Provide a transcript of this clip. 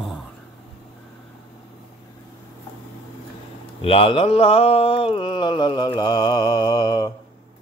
La la la la la la la.